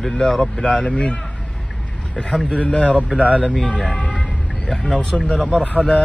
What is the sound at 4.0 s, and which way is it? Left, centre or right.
Vehicle, left.